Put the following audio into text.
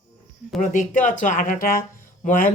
তোমরা দেখতে পাচ্ছ আটাটা ময়াম।